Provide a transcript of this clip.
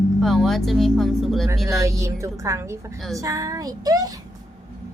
หวังว่าจะมีความสุขและมีรอยยิ้ม ทุกครั้งที่ฟัง เออ ใช่ เอ๊ะ